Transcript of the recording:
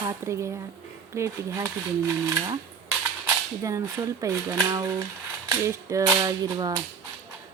ಪಾತ್ರೆಗೆ, ಪ್ಲೇಟಿಗೆ ಹಾಕಿದ್ದೇನೆ ನಾನೀಗ. ಇದನ್ನು ಸ್ವಲ್ಪ ಈಗ ನಾವು ವೇಸ್ಟ್ ಆಗಿರುವ.